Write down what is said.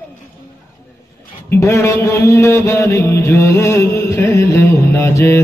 বড় মূল্যবান জল ফেলো না যে।